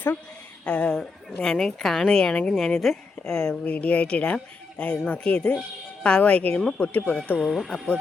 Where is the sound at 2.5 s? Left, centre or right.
Centre.